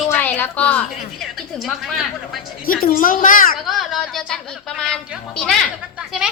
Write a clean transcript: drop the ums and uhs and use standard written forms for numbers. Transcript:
ด้วยแล้วก็คิดถึงมาก คิดถึงมาก ๆ แล้วก็รอเจอกันอีกประมาณปีหน้า ใช่ไหม